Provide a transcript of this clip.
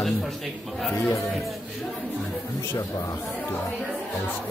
Wäre die Bücherbar der Ausgabe.